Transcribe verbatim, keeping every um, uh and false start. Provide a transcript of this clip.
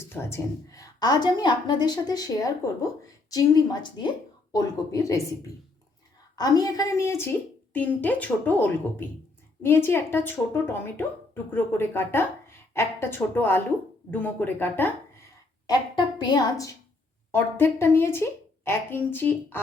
সুস্থ আছেন। আজ আমি আপনাদের সাথে শেয়ার করব চিংড়ি মাছ দিয়ে ওলকপির রেসিপি। আমি এখানে নিয়েছি তিনটে ছোট ওলকপি, নিয়েছি একটা ছোট টমেটো টুকরো করে কাটা, একটা ছোট আলু ডুমো করে কাটা, একটা পেঁয়াজ অর্ধেকটা নিয়েছি, এক ইঞ্চি।